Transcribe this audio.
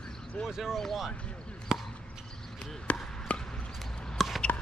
4-0-1.